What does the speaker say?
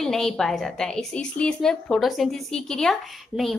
नहीं पाया जाता है, इसलिए इसमें फोटोसिंथेसिस की क्रिया नहीं।